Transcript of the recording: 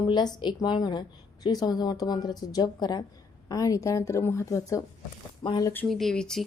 जमल्यास एक माळ म्हणा, श्री स्वामी समर्थ मंत्राचा जप करा आणि त्यानंतर महत्त्वाचं महालक्ष्मी देवीची.